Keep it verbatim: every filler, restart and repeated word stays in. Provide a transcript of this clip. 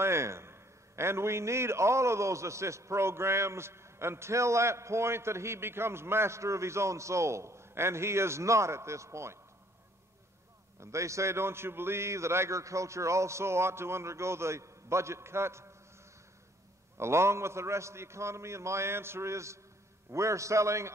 Land. And we need all of those assist programs until that point that he becomes master of his own soul. And he is not at this point. And they say, don't you believe that agriculture also ought to undergo the budget cut along with the rest of the economy? And my answer is, we're selling.